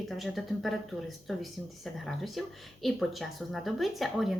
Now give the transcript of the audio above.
Вже до температури 180 градусів і по часу знадобиться орієнтовно.